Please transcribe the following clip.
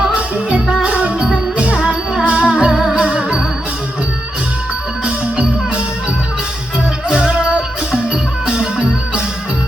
พี่ตามสัญญา